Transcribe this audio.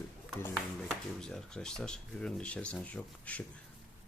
Bir ürün bekliyor bizi arkadaşlar. Ürün içerisinde çok şık.